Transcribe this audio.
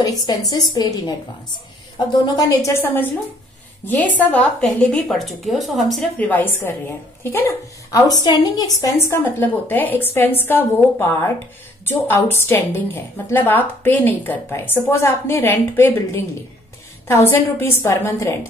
और expenses paid in advance. अब दोनों का नेचर समझ लो, ये सब आप पहले भी पढ़ चुके हो, सो हम सिर्फ रिवाइज कर रहे हैं, ठीक है ना। आउटस्टैंडिंग एक्सपेंस का मतलब होता है एक्सपेंस का वो पार्ट जो आउटस्टैंडिंग है, मतलब आप पे नहीं कर पाए। सपोज आपने रेंट पे बिल्डिंग ली, 1000 rupees per month rent.